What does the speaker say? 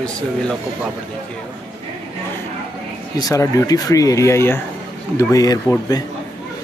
इस व्लॉग को प्रॉपर देखिएगा। ये सारा duty free area ही है दुबई एयरपोर्ट पे।